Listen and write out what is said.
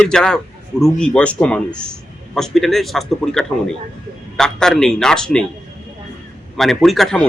যারা রুগী, বয়স্ক মানুষ, হসপিটালে স্বাস্থ্য পরিকাঠামো নেই, ডাক্তার নেই, নার্স নেই, মানে পরিকাঠামো।